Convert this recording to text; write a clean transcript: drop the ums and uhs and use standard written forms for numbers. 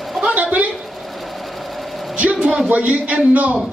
On va t'appeler. Dieu doit envoyer un homme.